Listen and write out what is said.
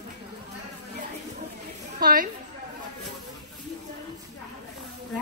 Climb.